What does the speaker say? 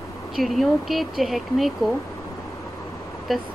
चिड़ियों के चहकने को।